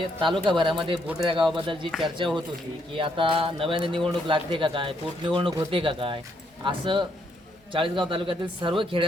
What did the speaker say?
तालुकाभरामध्ये बोटऱ्या गावाबद्दल जी चर्चा होत होती की आता नव्याने निवडणूक लागते का काय, पोटनिवडणूक होते का काय, असं चाळीसगाव तालुक्यातील सर्व खेड्या.